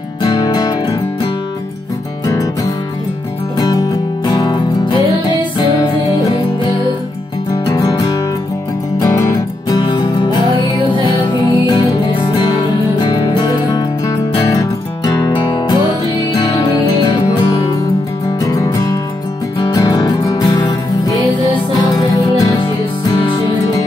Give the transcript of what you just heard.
Tell me something, girl. Are you happy in this modern world? Or do you need more? Is there something that you're searching?